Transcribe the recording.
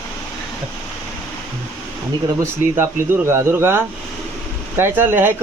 आणि इकडे बसली तर आपली दुर्गा. दुर्गा, काय चाललंय? हाय.